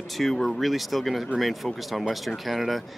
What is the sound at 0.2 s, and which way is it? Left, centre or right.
Speech, centre.